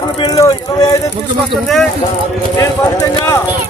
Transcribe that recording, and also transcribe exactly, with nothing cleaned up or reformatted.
Bill ఇరవై ఐదు తీసుకొస్తుంది. దీని ఫలితంగా.